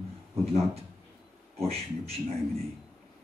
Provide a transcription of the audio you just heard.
od lat 8 przynajmniej.